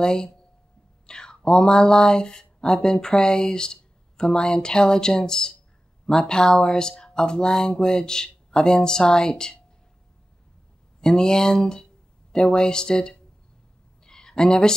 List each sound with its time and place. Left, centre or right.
0.0 s speech: centre
11.0 s speech: centre
14.0 s a sound: centre